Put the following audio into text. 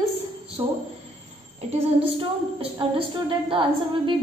So it is understood that the answer will be.